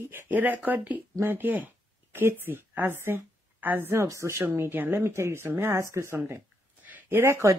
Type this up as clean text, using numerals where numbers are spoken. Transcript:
Record, my dear Katie, Azin of social media. Let me tell you something. May I ask you something? A record.